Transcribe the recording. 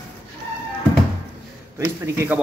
तो इस तरीके का।